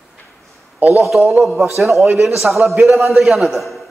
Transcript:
Alloh taolo seni oilangni saqlab beraman degan edi.